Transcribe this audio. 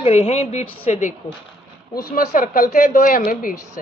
रहे हैं बीट्स से देखो, उसमें सर्कल थे, दो में बीट्स।